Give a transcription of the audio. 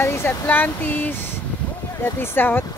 That is Atlantis. That is the